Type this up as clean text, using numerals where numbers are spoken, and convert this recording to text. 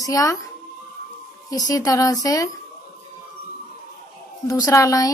इसी तरह से दूसरा लाइन।